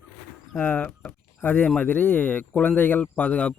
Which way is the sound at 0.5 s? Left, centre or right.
Left.